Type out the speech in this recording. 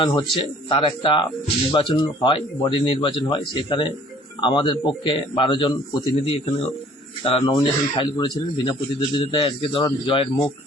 হচ্ছে, তার একটা নির্বাচন হয়, বডি নির্বাচন হয়। সেখানে আমাদের পক্ষে 12 জন প্রতিনিধি এখানে তারা নমিনেশন ফাইল করেছিলেন। বিনা প্রতিদ্বন্দ্বিতায় আজকে ধরুন জয়ের মুখ।